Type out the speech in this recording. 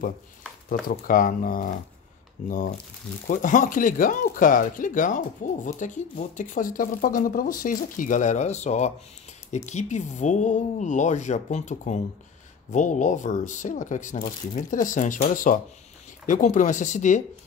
Para trocar na. Oh, que legal, cara, que legal. Pô, vou ter que fazer até a propaganda para vocês aqui, galera. Olha só. Equipe Vooloja.com. Voolovers, sei lá o que é esse negócio aqui. Bem interessante, olha só. Eu comprei um SSD.